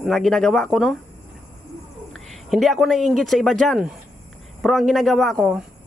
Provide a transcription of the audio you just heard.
Na ginagawa ko, no? Hindi ako naiinggit sa iba dyan. Pero ang ginagawa ko,